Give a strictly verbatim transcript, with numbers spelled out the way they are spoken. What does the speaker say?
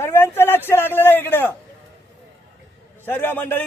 सर्वांचं लक्ष लागलेलं आहे इकडं सर्व मंडळी.